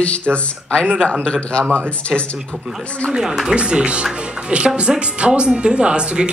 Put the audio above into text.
Das ein oder andere Drama als Test entpuppen lässt. Julian, grüß dich. Ich glaube, 6000 Bilder hast du.